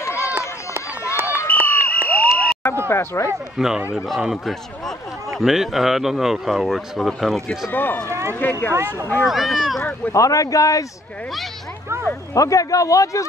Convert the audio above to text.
Have to pass, right? No, they don't, I don't think so. I don't know how it works for the penalties. Get the ball. Okay, guys, so we are going to start with. All right, guys. Okay. Okay, go watch this.